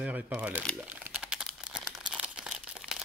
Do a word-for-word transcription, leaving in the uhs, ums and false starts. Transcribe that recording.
Et parallèles.